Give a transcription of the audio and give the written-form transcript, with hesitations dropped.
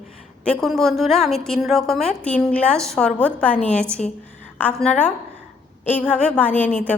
দেখুন বন্ধুরা, আমি তিন রকমের 3 গ্লাস শরবত বানিয়েছি। আপনারা এইভাবে বানিয়ে নিতে।